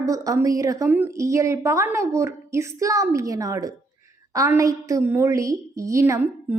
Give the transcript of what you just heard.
அமீரகம் இயல்பான ஓர் இஸ்லாமிய நாடு. அனைத்து மொழி, இனம்,